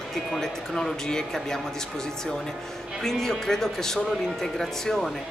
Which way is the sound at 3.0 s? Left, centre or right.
Centre.